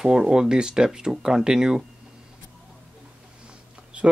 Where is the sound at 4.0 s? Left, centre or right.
Right.